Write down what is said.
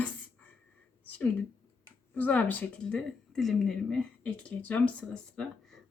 Şimdi güzel bir şekilde dilimlerimi ekleyeceğim sıra sıra.